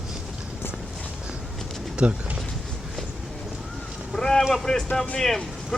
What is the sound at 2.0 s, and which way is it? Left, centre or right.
Speech, right.